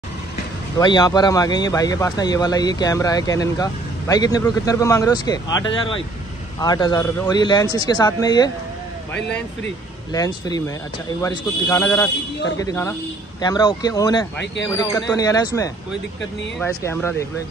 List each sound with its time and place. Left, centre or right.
0.7 s speech: centre
10.1 s speech: centre
14.4 s speech: left
14.7 s speech: centre